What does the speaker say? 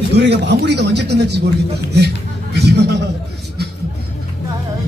노래가 마무리가 언제 끝날지 모르겠다, 근데. 그죠?